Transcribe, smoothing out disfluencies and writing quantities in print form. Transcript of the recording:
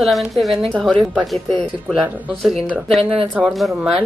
Solamente venden Oreos un paquete circular, un cilindro. Te venden el sabor normal.